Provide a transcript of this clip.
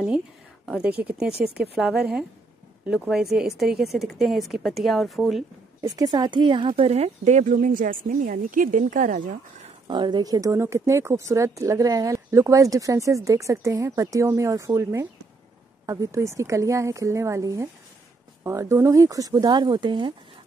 और देखिए कितने अच्छे इसके फ्लावर हैं। लुक वाइज ये इस तरीके से दिखते हैं, इसकी पत्तियां और फूल। इसके साथ ही यहाँ पर है day blooming jasmine, यानी कि दिन का राजा। और देखिए दोनों कितने खूबसूरत लग रहे हैं। Look wise differences देख सकते हैं पत्तियों में और फूल में। अभी तो इसकी कलियां हैं, खिलने वाली हैं और दोनों ही खुशबूदार होते हैं।